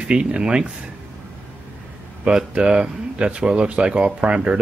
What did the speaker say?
Feet in length, but that's what it looks like all primered